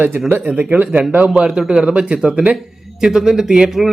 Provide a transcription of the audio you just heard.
സാധിച്ചിട്ടുണ്ട്. എന്തൊക്കെയാണ് രണ്ടാം വാരത്തോട്ട് കടന്നപ്പോൾ ചിത്രത്തിന്റെ തിയേറ്ററുകളിൽ.